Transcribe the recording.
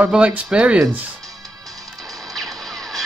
Experience.